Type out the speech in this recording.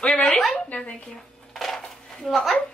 Okay, ready? No, thank you. You want one?